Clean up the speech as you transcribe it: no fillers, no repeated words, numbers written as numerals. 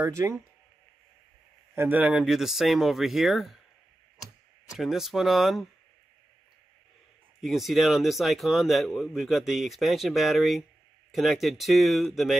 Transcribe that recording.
Charging. And then I'm going to do the same over here. Turn this one on. You can see down on this icon that we've got the expansion battery connected to the